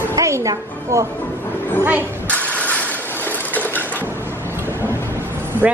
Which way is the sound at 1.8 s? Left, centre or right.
Right.